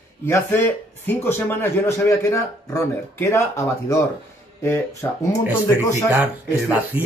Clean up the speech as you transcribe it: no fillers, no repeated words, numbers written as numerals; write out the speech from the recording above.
Y hace 5 semanas yo no sabía que era runner, que era abatidor. O sea, un montón de cosas. El vacío.